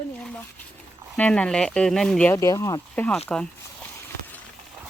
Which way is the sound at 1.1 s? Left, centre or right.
Centre.